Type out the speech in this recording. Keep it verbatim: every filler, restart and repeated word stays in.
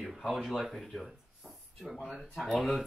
How would you like me to do it? Do it one at a time. One at a